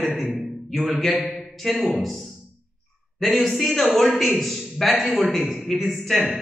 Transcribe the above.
Everything, you will get 10 ohms. Then you see the voltage, battery voltage, it is 10.